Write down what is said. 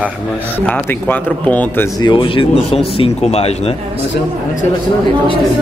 Armas. Ah, tem quatro pontas e hoje não são cinco mais, né? Mas antes era aquilo ali, aquelas três.